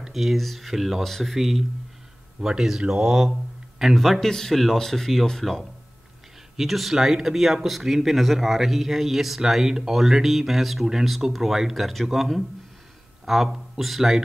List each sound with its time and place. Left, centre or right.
0.0 s speech: centre